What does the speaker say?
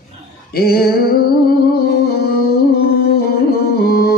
إن.